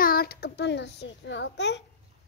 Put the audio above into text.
हाथ कपन सीखना, ओके।